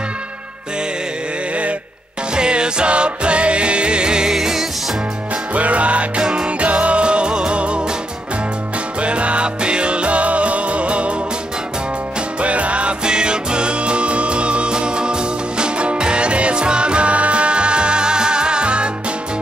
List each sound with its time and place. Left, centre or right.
2.3 s music: right
4.3 s music: centre
5.5 s music: right
9.0 s music: right
12.4 s music: right